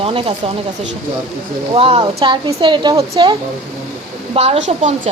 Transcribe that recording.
অনেক আছে, অনেক আছে। ওয়াও, 4 পিসের এটা হচ্ছে 1250।